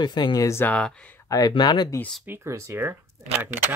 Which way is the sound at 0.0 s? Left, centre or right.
Left.